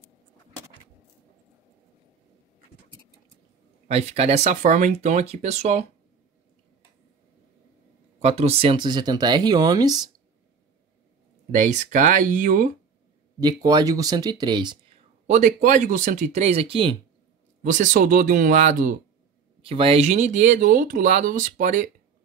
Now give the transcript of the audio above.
Vai ficar dessa forma então aqui, pessoal. 470 R ohms, 10K e o de código 103. O de código 103 aqui, você soldou de um lado que vai a GND, do outro lado você pode